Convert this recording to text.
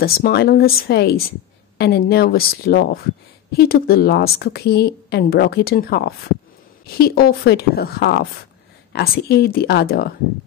A smile on his face and a nervous laugh, he took the last cookie and broke it in half. He offered her half as he ate the other.